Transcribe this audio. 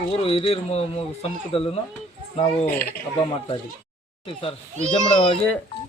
ಊರು ಹಿರಿಯರ ಸಮ್ಮುಖದಲ್ಲೂ ನಾವು ಹಬ್ಬ ಮಾಡ್ತಾಯಿದ್ದೀವಿ ಸರ್. ವಿಜೃಂಭಣವಾಗಿ.